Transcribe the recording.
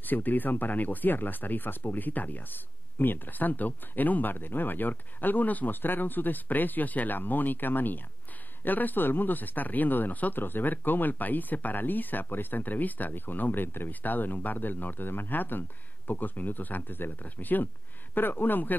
Se utilizan para negociar las tarifas publicitarias. Mientras tanto, en un bar de Nueva York, algunos mostraron su desprecio hacia la Mónica Manía. El resto del mundo se está riendo de nosotros, de ver cómo el país se paraliza por esta entrevista, dijo un hombre entrevistado en un bar del norte de Manhattan, pocos minutos antes de la transmisión. Pero una mujer